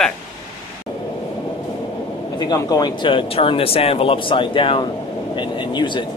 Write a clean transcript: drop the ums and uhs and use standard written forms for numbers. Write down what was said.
I think I'm going to turn this anvil upside down and use it.